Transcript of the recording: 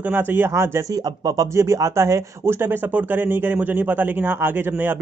करना चाहिए। हाँ, जैसे ही PUBG अभी आता है उस टाइम पे सपोर्ट करे नहीं करे मुझे नहीं पता, लेकिन हाँ आगे जब नया।